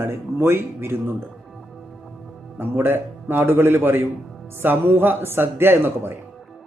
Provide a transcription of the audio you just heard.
മൊയ് വിരുന്നുണ്ട്. നമ്മുടെ നാടുകളിൽ പറയും സമൂഹ സദ്യ എന്നൊക്കെ പറയും.